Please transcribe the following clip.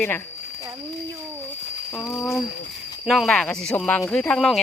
นะ ก็มีอยู่ อ๋อ น้องดาก็สิชมบังคือทั้งน้อง.